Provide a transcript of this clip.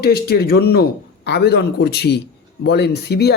টেস্টের জন্য আবেদন করছি, বলেন সিবিআই।